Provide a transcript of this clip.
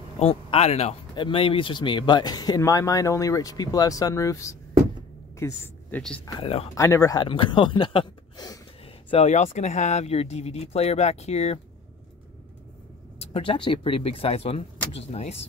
Oh, I don't know. Maybe it's just me, but in my mind, only rich people have sunroofs because they're just, I don't know. I never had them growing up. So you're also going to have your DVD player back here, which is actually a pretty big size one, which is nice.